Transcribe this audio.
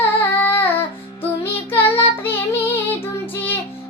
तुम्ही कला प्रेमी तुमची.